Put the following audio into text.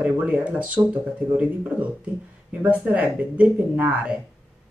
Volere la sottocategoria di prodotti, mi basterebbe depennare.